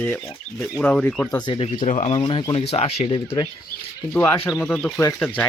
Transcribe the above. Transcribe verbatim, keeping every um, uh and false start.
উড়াউড়ি করতেছে এটার ভিতরে, আমার মনে হয় কোনো কিছু আসে এটার ভিতরে, কিন্তু আসার মতো তো খুব একটা যায়।